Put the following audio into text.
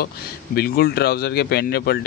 बिल्कुल ट्राउज़र के पहनने पलटे।